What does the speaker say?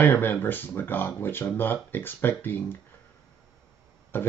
Iron Man versus Magog, which I'm not expecting a